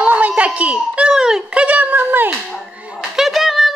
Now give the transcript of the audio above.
A mamãe tá aqui. Cadê a mamãe? Cadê a mamãe?